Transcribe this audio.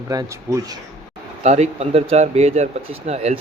Branch, Bhuj. તારીખ 15/4/2025ના L.